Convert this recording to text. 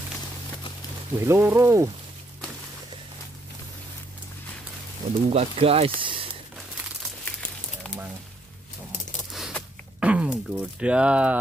Wih, loro. Waduh guys. Emang menggoda.